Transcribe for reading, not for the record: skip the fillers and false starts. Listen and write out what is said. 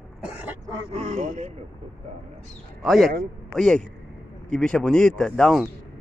Olha, olha que bicha bonita. Dá um.